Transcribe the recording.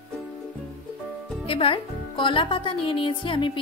এবার কলা পাতা নিয়ে নিয়েছি আমি।